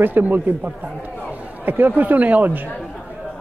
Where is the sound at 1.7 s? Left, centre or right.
Right.